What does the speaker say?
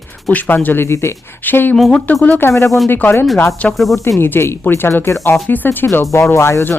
পুষ্পাঞ্জলি দিতে। সেই মুহূর্তগুলো ক্যামেরাবন্দি করেন রাজ চক্রবর্তী নিজেই। পরিচালকের অফিসে ছিল বড় আয়োজন।